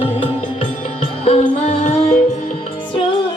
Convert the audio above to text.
আমার।